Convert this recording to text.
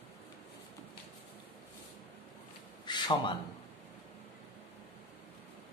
সমান।